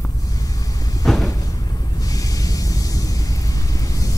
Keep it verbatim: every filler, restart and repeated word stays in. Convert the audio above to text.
(no speech)